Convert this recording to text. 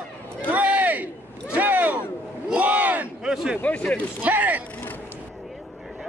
3, 2, 1. Push it, push it. Hit it!